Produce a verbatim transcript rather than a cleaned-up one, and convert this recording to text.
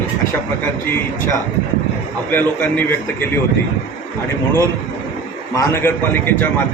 अशा प्रकारची इच्छा आपल्या लोकांनी व्यक्त केली होती आणि म्हणून महानगरपालिकेच्या माध्यमातून.